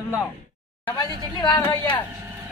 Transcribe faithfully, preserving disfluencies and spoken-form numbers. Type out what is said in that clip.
લાવો. તમારી કેટલી વાર હોય યાર?